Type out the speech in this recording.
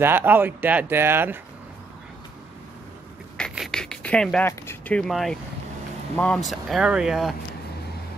That I like that dad came back to my mom's area.